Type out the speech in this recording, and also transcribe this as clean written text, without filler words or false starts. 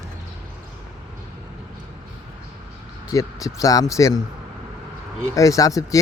73 เซน เอ้ย 37